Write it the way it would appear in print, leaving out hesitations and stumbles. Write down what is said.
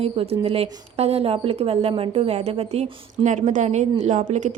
అయిపోతుందిలే, పద లోపలికి వెళ్దామంటూ వేదవతి నర్మదాని లోపలికి.